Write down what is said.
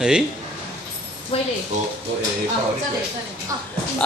哎。威力。哦，这里这里。